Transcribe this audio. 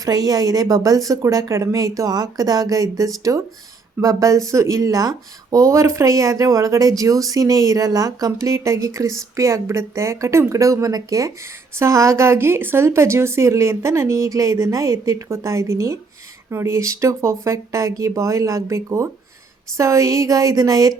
Fry ಆಗಿದೆ. Bubbles ಕೂಡ ಕಡಿಮೆ ಆಯಿತು, ಹಾಕಿದಾಗ ಇದ್ದಷ್ಟು ಬಬಲ್ಸು ಇಲ್ಲ. ಓವರ್ ಫ್ರೈ ಆದರೆ ಒಳಗಡೆ ಜ್ಯೂಸಿನೇ ಇರಲ್ಲ, ಕಂಪ್ಲೀಟಾಗಿ ಕ್ರಿಸ್ಪಿ ಆಗಿಬಿಡುತ್ತೆ ಕಟುಮ್ ಕಟುಮ್ ಅನ್ನೋಕ್ಕೆ. ಸೊ ಹಾಗಾಗಿ ಸ್ವಲ್ಪ ಜ್ಯೂಸಿ ಇರಲಿ ಅಂತ ನಾನು ಈಗಲೇ ಇದನ್ನು ಎತ್ತಿಟ್ಕೋತಾ ಇದ್ದೀನಿ. ನೋಡಿ ಎಷ್ಟು ಪರ್ಫೆಕ್ಟಾಗಿ ಬಾಯ್ಲ್ ಆಗಬೇಕು. ಸೊ ಈಗ ಇದನ್ನು ಎತ್ತಿ.